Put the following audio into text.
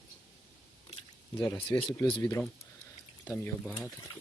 Зараз висиплю з відром. Там його багато.